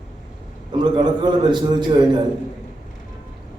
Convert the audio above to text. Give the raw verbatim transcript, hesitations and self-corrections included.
നമ്മൾ കണക്കുകൾ പരിശോധിച്ചു കഴിഞ്ഞാൽ.